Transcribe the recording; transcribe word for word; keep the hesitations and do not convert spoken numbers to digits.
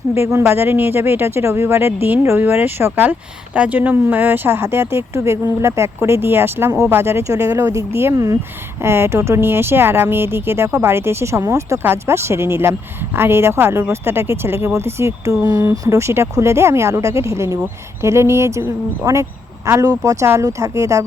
বেগুন বাজারে নিয়ে যাবে। এটা হচ্ছে রবিবারের দিন, রবিবারের সকাল, তার জন্য হাতে হাতে একটু বেগুনগুলো প্যাক করে দিয়ে আসলাম। ও বাজারে চলে গেলো ওদিক দিয়ে টোটো নিয়ে এসে, আর আমি এদিকে দেখো বাড়িতে এসে সমস্ত কাজ বাজ সেরে নিলাম। আর এই দেখো আলুর বস্তাটাকে ছেলেকে বলতেছি একটু রশিটা খুলে দে, আমি আলুটাকে ঢেলে নিব। ঢেলে নিয়ে অনেক আলু, পচা আলু থাকে, তারপর।